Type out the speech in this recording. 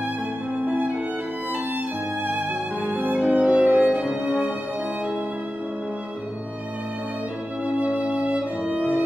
(no speech)